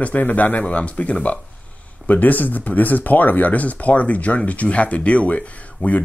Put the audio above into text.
Understand the dynamic I'm speaking about. But this is part of y'all. This is part of the journey that you have to deal with when you're